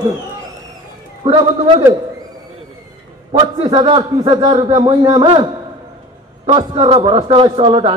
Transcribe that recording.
कुरा बुझ्नुभयो कि? 25,000 30,000 रुपियाँ महिनामा तस्कर र भ्रष्टलाई सलट।